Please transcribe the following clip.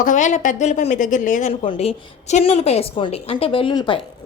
ఒకవేళ పెద్ద ఉల్లిపాయ మీ దగ్గర లేదనుకోండి, చిన్న ఉల్లిపాయ వేసుకోండి, అంటే వెల్లుల్లిపాయ.